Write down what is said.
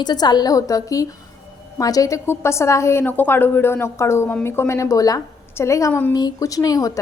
चाललं होतं की माझ्या इथे खूप पसारा आहे, नको काढू व्हिडिओ, नको काढू. मम्मी को मैंने बोला, चलेगा मम्मी, कुछ नहीं होता.